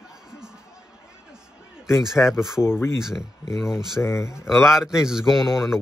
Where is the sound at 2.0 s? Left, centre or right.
Centre.